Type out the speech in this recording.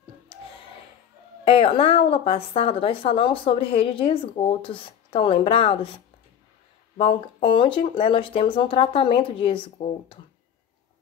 Na aula passada, nós falamos sobre rede de esgotos. Estão lembrados? Bom, onde, né, nós temos um tratamento de esgoto.